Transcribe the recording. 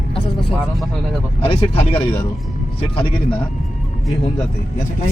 असंच बसायचं. मारून बसवलं तर बस. अरे, सीट खाली करायची दारू. सीट खाली गेली ना, ती होऊन जाते. या सीटला.